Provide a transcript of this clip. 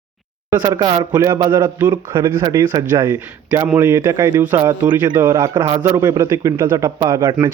सरकार खुल्या बाजारात तूर खरेदीसाठी सज्ज आहे. त्यामुळे येत्या काही दिवसात तुरीचे दर 11,000 रुपये प्रति क्विंटलचा टप्पा गाठण्याची.